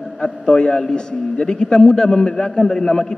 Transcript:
At-Toyalisi. Jadi kita mudah membedakan dari nama kita.